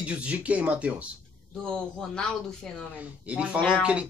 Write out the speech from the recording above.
Vídeos de quem, Matheus? Do Ronaldo Fenômeno. Ele falou que ele